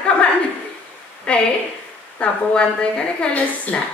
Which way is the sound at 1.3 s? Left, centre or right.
Left.